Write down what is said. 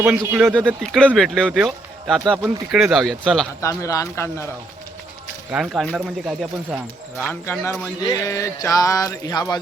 पण चुकले होते, ते तिकडेच भेटले होते हो. तर आता आपण तिकडे जाऊया, चला. आता आम्ही रान काढणार आहोत. रान काढणार म्हणजे काय ते आपण सांग. रान काढणार म्हणजे चार ह्या बाजू.